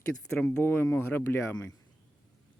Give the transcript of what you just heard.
Втрамбовуємо граблями.